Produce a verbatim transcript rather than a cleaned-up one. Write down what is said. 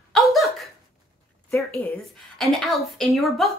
Oh, look! There is an elf in your book.